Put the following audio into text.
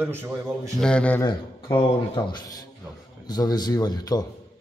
Ovaj malo više. Ne, ne, ne, kao oni tamo što si. Za vezivanje, to.